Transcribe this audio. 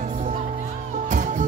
(no speech)